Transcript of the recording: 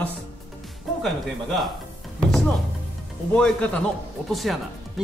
ます。今回のテーマが道の覚え方の落とし穴に。